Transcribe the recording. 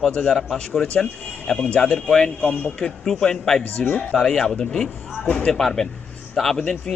পর্যায়ে যারা পাশ করেছেন এবং যাদের পয়েন্ট কমপক্ষে 2.50 তারাই আবেদনটি করতে পারবেন। তো আবেদন ফি।